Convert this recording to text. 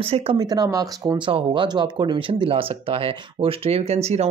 से कम इतना मार्क्स कौन सा होगा जो आपको एडमिशन दिला सकता है। और stray vacancy round.